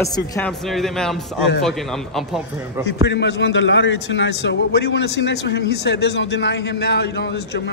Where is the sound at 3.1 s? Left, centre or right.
Left.